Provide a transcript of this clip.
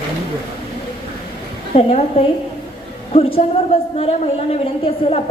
धन्यवाद ताई. खुर्च्यांवर बसणाऱ्या महिलांना विनंती असेल आपण.